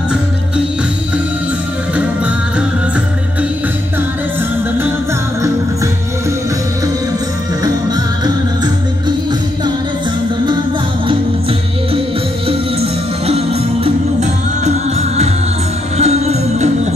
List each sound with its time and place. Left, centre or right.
12.4 s music: right